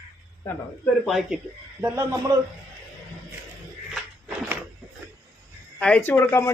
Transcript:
കണ്ടോ, ഇതൊരു പാക്കറ്റ്. ഇതെല്ലാം നമ്മൾ അയച്ചു കൊടുക്കാൻ.